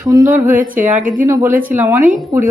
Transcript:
সুন্দর হয়েছে। আগের দিনও বলেছিলাম অনেক কুড়ি।